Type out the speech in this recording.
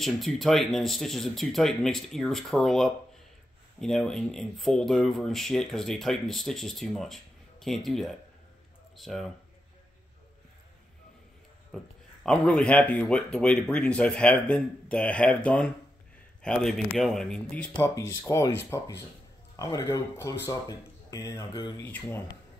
Them too tight, and then it stitches them too tight and makes the ears curl up, you know, and fold over and shit because they tighten the stitches too much. Can't do that. So, but I'm really happy with the way the breedings that I have done, how they've been going. I mean, these puppies, quality of these puppies. I'm going to go close up and I'll go to each one.